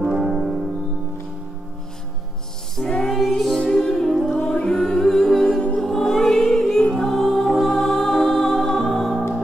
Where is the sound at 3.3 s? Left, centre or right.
Centre.